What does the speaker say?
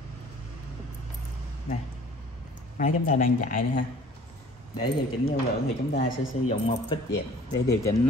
Này, máy chúng ta đang chạy đi ha. Để điều chỉnh dung lượng thì chúng ta sẽ sử dụng một phích dẹp để điều chỉnh.